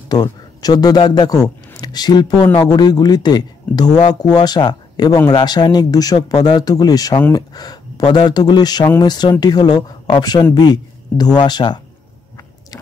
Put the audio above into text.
উত্তর। 14 দাগ দেখো, শিল্প নগরীগুলিতে ধোঁয়া, কুয়াশা এবং রাসায়নিক দূষক পদার্থগুলির সংমিশ্রণটি হল অপশন বি, ধোঁয়াশা।